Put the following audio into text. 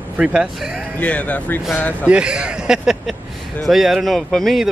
Free pass? Yeah, that free pass. Yeah. So yeah, I don't know. For me, the